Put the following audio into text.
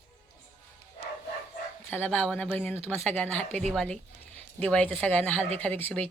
चला भावांना बहिणींना, तुम्हाला सगळ्यांना हॅपी दिवाळी. दिवाळीच्या सगळ्यांना हार्दिक हार्दिक शुभेच्छा.